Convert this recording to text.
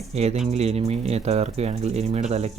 ഏതെങ്കിലും എനിമി തകർക്കുകയാണെങ്കിൽ എനിമിയുടെ തലയ്ക്ക്.